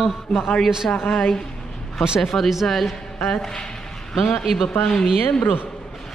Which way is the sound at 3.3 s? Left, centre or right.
Centre.